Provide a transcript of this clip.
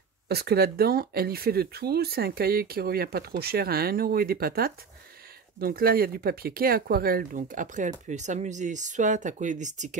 Parce que là-dedans, elle y fait de tout. C'est un cahier qui revient pas trop cher à 1 euro et des patates. Donc là, il y a du papier qui est aquarelle. Donc après, elle peut s'amuser soit à coller des stickers.